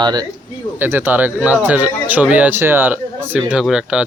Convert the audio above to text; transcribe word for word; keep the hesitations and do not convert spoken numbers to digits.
আর এতে তারকনাথের ছবি আছে আর শিব ঠাকুর একটা।